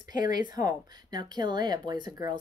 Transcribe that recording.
Pele's home. Now, Kilauea, boys and girls,